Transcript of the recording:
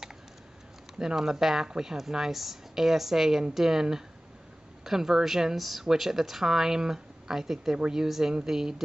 Then on the back we have nice ASA and DIN conversions, which at the time I think they were using the